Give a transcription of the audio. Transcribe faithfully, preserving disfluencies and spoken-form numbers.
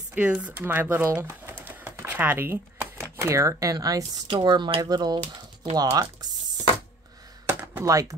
This is my little caddy here, and I store my little blocks like